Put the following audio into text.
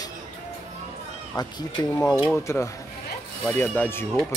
Aqui tem uma outra variedade de roupa.